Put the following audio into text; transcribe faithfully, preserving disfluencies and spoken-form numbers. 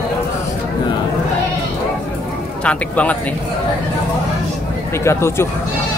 Nah, cantik banget nih. tiga puluh tujuh.